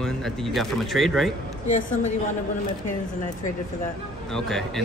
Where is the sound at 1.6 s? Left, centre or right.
Left.